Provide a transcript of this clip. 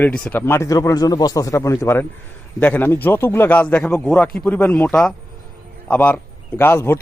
Ready set up, মাটিতে রোপণের জন্য বস্তা সেট আপও নিতে পারেন। দেখেন আমি যতগুলো গাছ দেখাবো, গোড়া কী পরিমাণ মোটা, আবার গাছ ভর্তি।